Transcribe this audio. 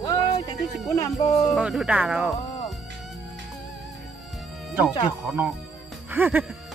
Ơi, chẳng thấy chỉ có nằm bô. Bô đủ đà rồi. Cháu kia khó nó.